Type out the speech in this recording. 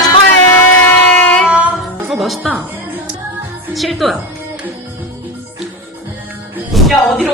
어, 맛있다. 7도야. 야, 어디로?